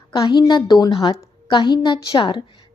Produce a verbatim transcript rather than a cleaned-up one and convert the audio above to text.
काहींना दोन हात, काहींना चार.